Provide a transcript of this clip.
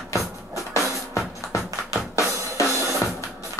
(no speech)